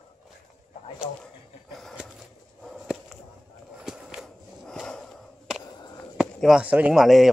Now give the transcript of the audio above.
點啊？使唔使影埋你？